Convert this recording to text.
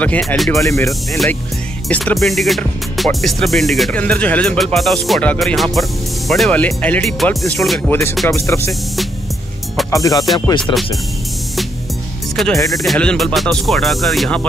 रखे हैं एलईडी वाले मिरर हैं, लाइक इस तरफ भी इंडिकेटर और इस तरफ भी इंडिकेटर। के अंदर जो हेलोजन बल्ब आता है उसको हटाकर यहाँ पर बड़े वाले LED bulb install कर, वो देख सकते हो आप इस तरफ से। और अब दिखाते हैं आपको इस तरफ से। इसका जो हेडलाइट का हेलोजन बल्ब आता है उसको हटाकर यहाँ पर।